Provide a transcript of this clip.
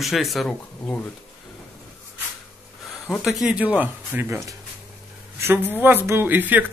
Мышей сорок ловит. Вот такие дела, ребят. Чтобы у вас был эффект.